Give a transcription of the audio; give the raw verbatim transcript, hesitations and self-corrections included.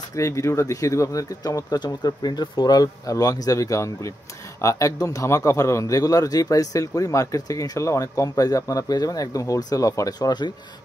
আজকে এই ভিডিওটা দেখিয়ে দেবো আপনাদেরকে চমৎকার চমৎকার প্রিন্টের ফ্লোরাল লং হিজাবি গাউনগুলি একদম ধামাকা অফার পাবেন। রেগুলার যেই প্রাইস সেল করি মার্কেট থেকে ইনশাল্লাহ অনেক কম প্রাইসে আপনারা পেয়ে যাবেন, একদম হোলসেল অফারে সরাসরি।